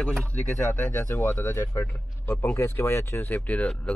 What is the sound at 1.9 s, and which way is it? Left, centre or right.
A man's voice, left.